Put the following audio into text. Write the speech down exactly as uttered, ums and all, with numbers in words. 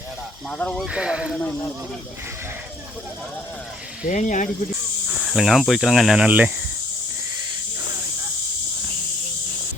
மதுரை போயிட்டு வரணுமா என்ன? தேனி ஆண்டிப்பட்டி. இல்லைங்க, போய்க்கலாங்க நிழல்லே.